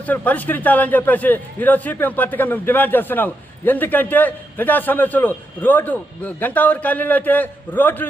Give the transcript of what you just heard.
పరిష్కరించాలని చెప్పేసి ఈరోజు సిపిఎం పార్టీగా మేము డిమాండ్ చేస్తున్నాము. ఎందుకంటే ప్రజా సమస్యలు రోడ్డు గంటావూరు కాలనీలో అయితే రోడ్లు.